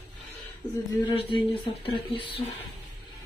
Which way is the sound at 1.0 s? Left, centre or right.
Centre.